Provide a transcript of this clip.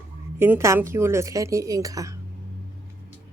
หิน3คิวเหลือแค่นี้เองค่ะ